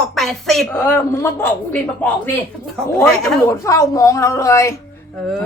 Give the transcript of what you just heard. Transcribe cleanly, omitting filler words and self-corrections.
บอก80 เออ มึงมาบอกกูดิมาบอกดิโอ้ยตำรวจเฝ้ามองเราเลย เออ